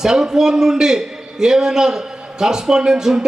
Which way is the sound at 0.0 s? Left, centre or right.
Centre.